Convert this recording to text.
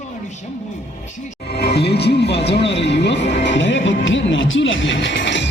आणि शंभू श्री लेझिम वाजवणारे युवक लयबद्ध नाचू लागले.